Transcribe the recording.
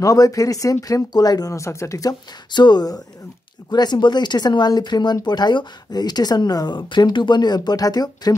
नभए फेरि same frame collide हुन सक्छ, ठिक छ। सो कुरा सिम्पल छ, स्टेसन वानले फ्रेम वान पठायो, station frame two पनि पठाएको थियो, फ्रेम।